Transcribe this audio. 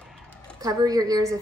Cover your ears if